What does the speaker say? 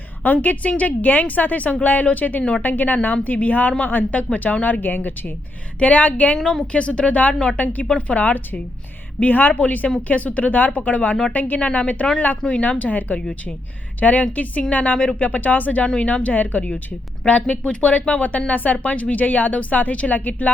અંકિત સિંહ જે ગેંગ સાથે સંકળાયેલો છે તે નોટંકીના નામથી બિહારમાં આતંક મચાવનાર ગેંગ છે. ત્યારે આ ગેંગનો મુખ્ય સૂત્રધાર નોટંકી પણ ફરાર છે. બિહાર પોલીસે મુખ્ય સૂત્રધાર પકડવા નોટંકીના નામે 3 લાખનું ઇનામ જાહેર કર્યું છે, જ્યારે અંકિત સિંહના નામે રૂપિયા 50,000નું ઇનામ જાહેર કર્યું છે. પ્રાથમિક પૂછપરછમાં વતનના સરપંચ વિજય યાદવ સાથે છેલ્લા કેટલા